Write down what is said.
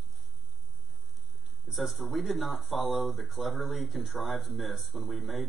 It says, "For we did not follow the cleverly contrived myths when we made